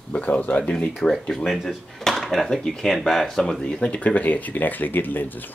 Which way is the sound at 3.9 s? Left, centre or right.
Left.